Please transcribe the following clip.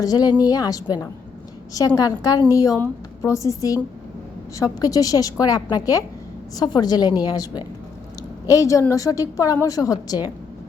জেলে নিয়ে আসবে না। সেখানকার নিয়ম, প্রসেসিং সব কিছু শেষ করে আপনাকে সফর জেলে নিয়ে আসবে। এই জন্য সঠিক পরামর্শ হচ্ছে,